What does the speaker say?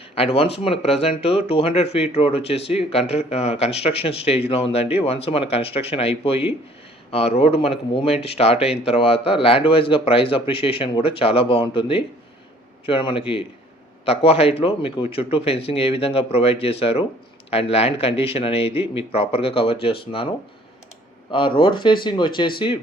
And once మనకు present 200 feet road వచ్చేసి construction స్టేజ్లో ఉందండి. వన్స్ మన కన్స్ట్రక్షన్ అయిపోయి రోడ్డు మనకు మూమెంట్ స్టార్ట్ అయిన తర్వాత ల్యాండ్ వైజ్గా ప్రైస్ అప్రిషియేషన్ కూడా చాలా బాగుంటుంది. చూడండి, మనకి తక్కువ హైట్లో మీకు చుట్టూ ఫెన్సింగ్ ఏ విధంగా ప్రొవైడ్ చేశారు and land condition అనేది మీకు ప్రాపర్గా కవర్ చేస్తున్నాను. రోడ్ ఫేసింగ్ వచ్చేసి.